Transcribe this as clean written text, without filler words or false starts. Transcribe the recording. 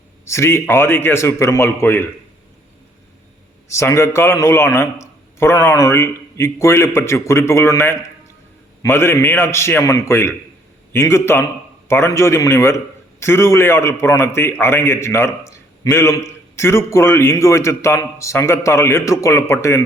ஸ்ரீ ஆதிகேசவ பெருமாள் கோயில். சங்ககால நூலான புறநானூரில் இக்கோயிலை பற்றிய குறிப்புகள் உள்ளன. மதுரை மீனாட்சி அம்மன் கோயில். இங்குதான் பரஞ்சோதி முனிவர் திருவிளையாடல் புராணத்தை அரங்கேற்றினார். மேலும் திருக்குறள் இங்கு வைத்துத்தான் சங்கத்தாரால் ஏற்றுக்கொள்ளப்பட்டது.